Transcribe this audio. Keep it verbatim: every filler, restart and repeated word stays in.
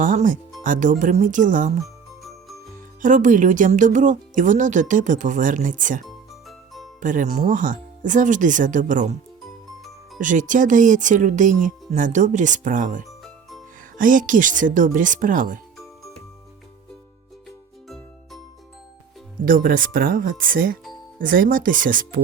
А добрими ділами. Роби людям добро, і воно до тебе повернеться. Перемога завжди за добром. Життя дається людині на добрі справи. А які ж це добрі справи? Добра справа – це займатися спортом.